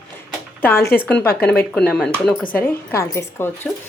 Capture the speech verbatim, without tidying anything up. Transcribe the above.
తాల్చేసుకుని పక్కన పెట్టుకున్నాం అనుకుని ఒకసారి కాల్చేసుకోవచ్చు.